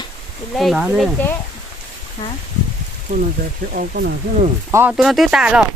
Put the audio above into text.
Tus no twb tas los.